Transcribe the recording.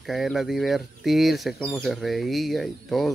Micaela divertirse, cómo se reía y todo.